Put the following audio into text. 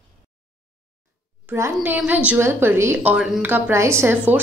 Brand name है jewel परी और इनका प्राइस है 4।